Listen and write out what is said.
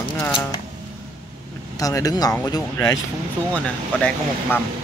Thân này đứng ngọn của chú, rễ xuống xuống rồi nè, và đang có một mầm.